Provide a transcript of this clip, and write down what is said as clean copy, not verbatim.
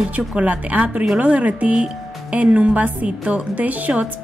Chocolate. Ah, pero yo lo derretí en un vasito de shots.